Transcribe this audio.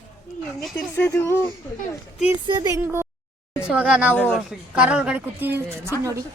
ಹೆಂಗೆ ತಿರ್ಸೋದು? ತಿರ್ಸೋದು ಹೆಂಗೋ? ಇವಾಗ ನಾವು ಕಾರೊಳಗಡೆ ಕೂತಿದೀವಿ. ಚುಚ್ಚಿ ನೋಡಿ.